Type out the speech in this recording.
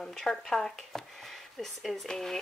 Chartpak. This is a